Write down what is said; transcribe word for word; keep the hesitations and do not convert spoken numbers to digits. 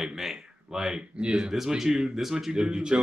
Man, like Yeah. this, this what you this what you do? You chose.